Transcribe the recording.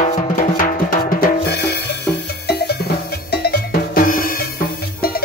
(no speech)